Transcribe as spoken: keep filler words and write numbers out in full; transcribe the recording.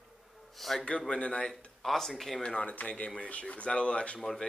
All right, good win tonight. Austin came in on a ten-game winning streak. Was that a little extra motivation?